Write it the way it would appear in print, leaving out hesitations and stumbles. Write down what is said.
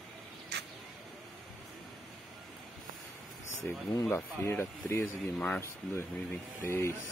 Segunda-feira, 13 de março de 2023.